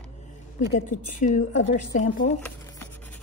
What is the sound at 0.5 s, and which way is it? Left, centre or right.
A woman's voice, left.